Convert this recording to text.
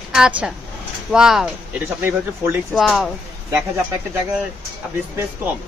আচ্ছা, ওয়াও, এটা হচ্ছে আপনার এইভাবে folding system. Wow, দেখা যায় আপনার একটা জায়গায় আপনি স্পেস কম।